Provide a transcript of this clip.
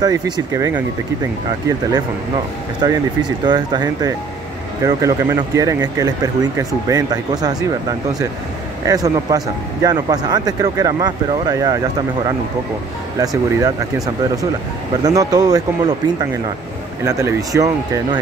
Está difícil que vengan y te quiten aquí el teléfono, no, está bien difícil. Toda esta gente creo que lo que menos quieren es que les perjudiquen sus ventas y cosas así, ¿verdad? Entonces eso no pasa, ya no pasa. Antes creo que era más, pero ahora ya está mejorando un poco la seguridad aquí en San Pedro Sula, ¿verdad? No todo es como lo pintan en la televisión, que no sé.